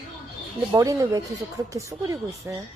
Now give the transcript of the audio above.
근데 머리는 왜 계속 그렇게 수그리고 있어요?